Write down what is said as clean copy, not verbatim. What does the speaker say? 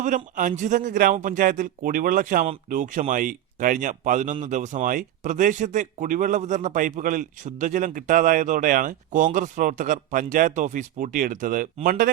തിരുവനന്തപുരം അഞ്ചുതെങ്ങ് ഗ്രാമപഞ്ചായത്തിൽ കുടിവെള്ളക്ഷാമം രൂക്ഷമായി. കഴിഞ്ഞ 11 ദിവസമായി പ്രദേശത്തെ കുടിവെള്ള വിതരണ പൈപ്പുകളിൽ ശുദ്ധജലം കിട്ടാതായതോടെയാണ് കോൺഗ്രസ് പ്രവർത്തകർ പഞ്ചായത്ത് ഓഫീസ് പൂട്ടിയെടുത്തത്. മണ്ഡലം.